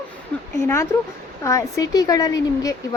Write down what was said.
ಏನಾದರೂ ಸಿಟಿಗಳಲ್ಲಿ ನಿಮಗೆ ಇವಾಗ.